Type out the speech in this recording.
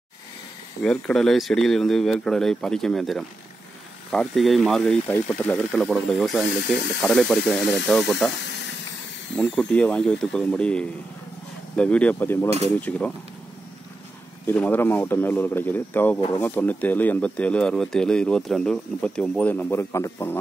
வேர்க்கடலை செடியிலிருந்து வேர்க்கடலை பறிக்கும் இயந்திரம். கார்த்திகை மார்கழி தைப்பட்டத்தில் வேர்க்கடலை போடக்கூடிய விவசாயிகளுக்கு இந்த கடலை பறிக்கிற இயந்திரம் தேவைப்பட்டால் முன்கூட்டியே வாங்கி வைத்துக் கொள்ளும்படி இந்த வீடியோ பதிவு மூலம் தெரிவிச்சுக்கிறோம். இது மதுரை மாவட்டம் மேலூர் கிடைக்கிது. தேவைப்படுறவங்க 97 87 67 22 39 நம்பருக்கு கான்டாக்ட் பண்ணலாம்.